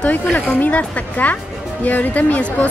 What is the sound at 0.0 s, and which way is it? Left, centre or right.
A woman's voice, left.